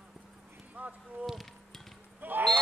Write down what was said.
Maćku!